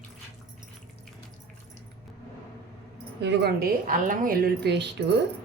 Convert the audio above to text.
ఇదిగోండి అల్లము వెల్లుల్లి పేస్టు.